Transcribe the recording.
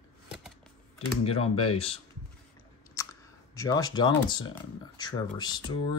Dude can get on base. Josh Donaldson, Trevor Story.